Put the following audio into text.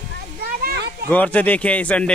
गौर से देखिए इस अंडे।